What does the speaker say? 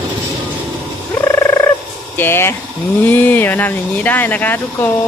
แจนี่มันทำอย่างนี้ได้นะคะ ทุกค